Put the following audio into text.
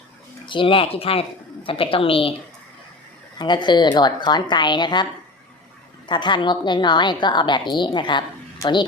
ชิ้นแรกที่ท่านจำเป็นต้องมี นั่นก็คือโหลดค้อนไกนะครับ ถ้าท่านงบน้อยๆก็เอาแบบนี้นะครับ ตัวนี้